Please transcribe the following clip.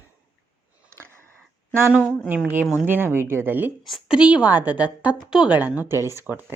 ನಾನು ನಿಮಗೆ ಮುಂದಿನ ವಿಡಿಯೋದಲ್ಲಿ ಸ್ತ್ರೀವಾದದ ತತ್ವಗಳನ್ನು ತಿಳಿಸ್ಕೊಡ್ತೇನೆ.